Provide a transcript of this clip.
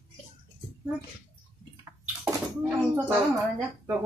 Cho tao mà nhá.